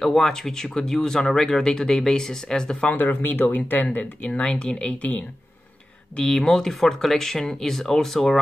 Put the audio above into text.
A watch which you could use on a regular day-to-day basis as the founder of Mido intended in 1918. The Multifort collection is also